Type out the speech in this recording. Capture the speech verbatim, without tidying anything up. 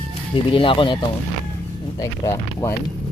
Bibili na ako na itong Integra one.